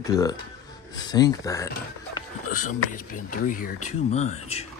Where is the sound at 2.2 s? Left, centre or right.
Left.